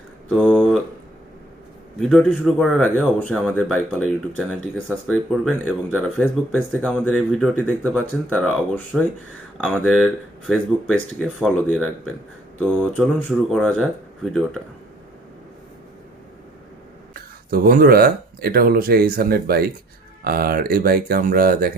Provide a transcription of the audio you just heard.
তো ভিডিওটি শুরু করার আগে অবশ্যই আমাদের বাইক পার্লার ইউটিউব চ্যানেলটিকে সাবস্ক্রাইব করবেন এবং যারা ফেসবুক পেজ থেকে আমাদের এই ভিডিওটি দেখতে পাচ্ছেন তারা অবশ্যই আমাদের ফেসবুক পেজটিকে ফলো দিয়ে রাখবেন। তো চলুন শুরু করা যাক ভিডিওটা। তো বন্ধুরা, এটা হলো সেই H100 bike. আর এই বাইকে আমরা দেখেন।